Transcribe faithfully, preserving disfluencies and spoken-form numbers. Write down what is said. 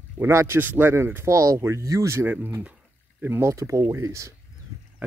We're not just letting it fall, we're using it in, in multiple ways.